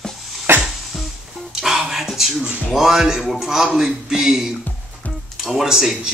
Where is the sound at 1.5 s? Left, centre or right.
Centre.